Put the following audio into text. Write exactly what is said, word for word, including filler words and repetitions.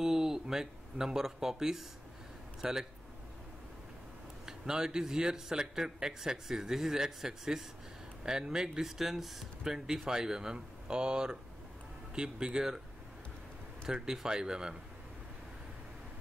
To make number of copies, select. Now it is here selected x-axis, this is x-axis, and make distance twenty-five millimeters or keep bigger thirty-five millimeters.